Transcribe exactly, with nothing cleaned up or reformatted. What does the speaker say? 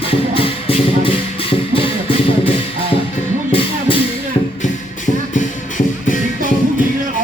พูดแบบไม่เป็นอ่า ผู้หญิงนะผู้หญิงนะ นะ สิงโตผู้หญิงนะ.